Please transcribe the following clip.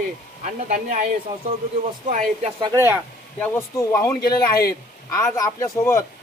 अन्नधान्य आहे, संसारोपयोगी वस्तू आहेत, त्या सगळ्या त्या वस्तू वाहून गेलेल्या आहेत. आज आपल्यासोबत.